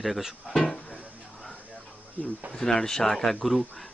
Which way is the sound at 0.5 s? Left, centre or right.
Centre.